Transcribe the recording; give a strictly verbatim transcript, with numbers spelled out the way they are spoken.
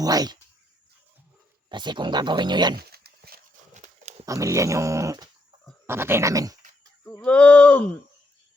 Buhay. Kasi kung gagawin nyo yan, pamilya nyo papatay namin. Tulong!